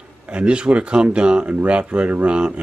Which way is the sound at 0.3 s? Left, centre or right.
Right.